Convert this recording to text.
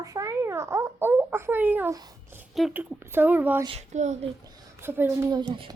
Dur dur, sahur bağışıklığı alayım. Sopayla onu alacağım şimdi.